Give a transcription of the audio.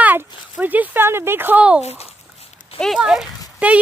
We just found a big hole. There.